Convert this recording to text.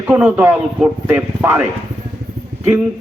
কোনো দল করতে পারে, কিন্তু।